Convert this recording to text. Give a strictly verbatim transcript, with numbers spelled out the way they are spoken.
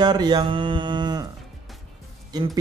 Yang in.